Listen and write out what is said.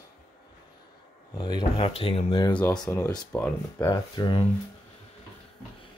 You don't have to hang them there. There's also another spot in the bathroom.